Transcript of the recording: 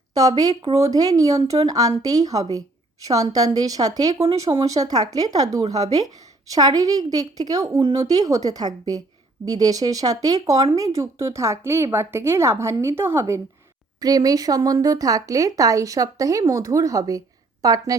তবে ক্রোধে নিয়ন্ত্রণ আনতেই হবে। সন্তানদের সাথে কোনো সমস্যা থাকলে তা দূর হবে। শারীরিক দিক থেকেও উন্নতি হতে থাকবে। বিদেশের সাথে কর্মে যুক্ত থাকলে এবার থেকে লাভান্বিত হবেন। প্রেমের সম্বন্ধ থাকলে তা এই সপ্তাহে মধুর হবে। পার্টনার।